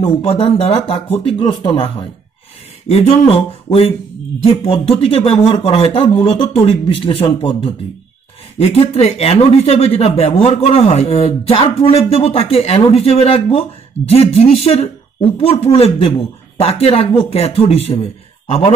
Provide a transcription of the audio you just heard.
উপাদান দ্বারা তা ক্ষতিগ্রস্ত না হয়। এজন্য ওই যে পদ্ধতিকে ব্যবহার করা হয় তা মূলত তড়িৎ বিশ্লেষণ পদ্ধতি। এক্ষেত্রে অ্যানোড হিসেবে যেটা ব্যবহার করা হয়, যার প্রলেপ দেব তাকে অ্যানোড হিসেবে রাখবো, যে জিনিসের উপর প্রলেপ দেব তাকে রাখবো ক্যাথোড হিসেবে। আবারও।